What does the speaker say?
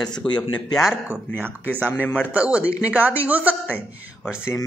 ऐसे कोई अपने प्यार को अपनी आंखों के सामने मरता हुआ देखने का आदी हो सकता है। और सेम।